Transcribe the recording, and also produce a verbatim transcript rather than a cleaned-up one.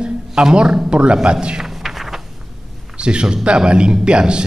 Amor por la patria. Se exhortaba a limpiarse.